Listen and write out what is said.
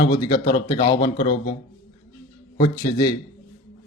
মানবাধিকার তরফ থেকে আহ্বান করা হচ্ছে যে।